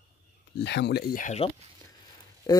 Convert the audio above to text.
اللحم ولا اي حاجة.